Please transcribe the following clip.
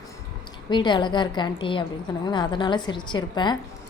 வீடு அழகாக இருக்குது ஆண்டி அப்படின்னு சொன்னாங்க. நான் அதனால் சிரிச்சிருப்பேன்.